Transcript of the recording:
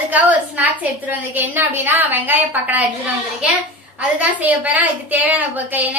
அதுக்காக ஒரு ஸ்நாக்ஸ் எடுத்துட்டு வந்திருக்கேன். என்ன அப்படின்னா வெங்காய பக்கடா எடுத்துட்டு வந்திருக்கேன். அதுதான் செய்ய போறேன். அதுக்கு தேவையான பொருட்கள் என்ன?